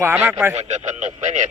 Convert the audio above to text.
วามากไป ควรจะสนุกไหมเนี่ย